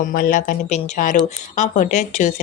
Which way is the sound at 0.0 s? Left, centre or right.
Left.